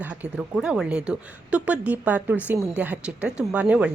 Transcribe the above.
ಹಾಕಿದರೂ ಕೂಡ ಒಳ್ಳೆಯದು. ತುಪ್ಪದ ದೀಪ ತುಳಸಿ ಮುಂದೆ ಹಚ್ಚಿಟ್ರೆ ತುಂಬಾ ಒಳ್ಳೆಯದು.